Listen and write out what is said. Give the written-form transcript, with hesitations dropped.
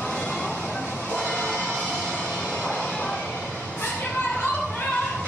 Könnt ihr mal aufhören?